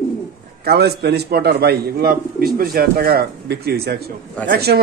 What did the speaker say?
কালো Spanish Potter ভাই, এগুলা 20-25 হাজার টাকা বিক্রি হয়েছে 100।